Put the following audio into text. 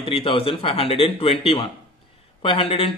3,521. 500.